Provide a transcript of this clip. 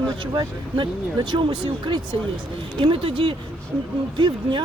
Ночувати на чомусь і укритися є. І ми тоді півдня.